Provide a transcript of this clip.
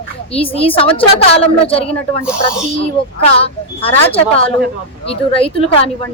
ఈ సంవత్సర కాలంలో జరిగినటువంటి ప్రతి ఒక్క అరాచకాలు ఇటు రైతులు కానివ్వండి.